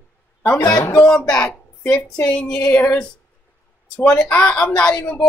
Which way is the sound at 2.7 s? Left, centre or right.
Left.